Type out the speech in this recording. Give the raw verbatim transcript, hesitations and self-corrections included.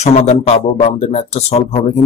সমাধান পাবো বা আমাদের ম্যাথটা সলভ হবে।